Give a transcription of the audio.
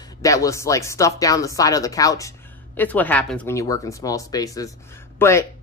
that was like stuffed down the side of the couch. It's what happens when you work in small spaces. But